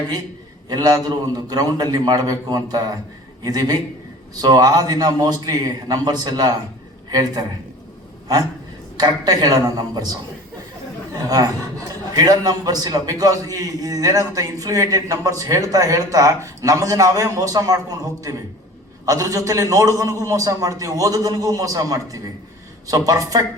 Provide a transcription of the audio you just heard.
ಎಲ್ಲಾದರೂ ಒಂದು ಗ್ರೌಂಡಲ್ಲಿ ಮಾಡಬೇಕು ಅಂತ ಇದ್ದೀವಿ. ಸೊ ಆ ದಿನ ಮೋಸ್ಟ್ಲಿ ನಂಬರ್ಸ್ ಎಲ್ಲ ಹೇಳ್ತಾರೆ. ಹಾಂ, ಕರೆಕ್ಟಾಗಿ ಹೇಳೋಣ ನಂಬರ್ಸು. ಹಾಂ, ಹಿಡನ್ ನಂಬರ್ಸ್ ಇಲ್ಲ. Because ಇದೇನಾಗುತ್ತೆ, ಇನ್ಫ್ಲೇಟೆಡ್ ನಂಬರ್ಸ್ ಹೇಳ್ತಾ ಹೇಳ್ತಾ ನಮಗೆ ನಾವೇ ಮೋಸ ಮಾಡ್ಕೊಂಡು ಹೋಗ್ತೀವಿ. ಅದ್ರ ಜೊತೆಲಿ ನೋಡುಗನಿಗೂ ಮೋಸ ಮಾಡ್ತೀವಿ, ಓದುಗನಿಗೂ ಮೋಸ ಮಾಡ್ತೀವಿ. So perfect.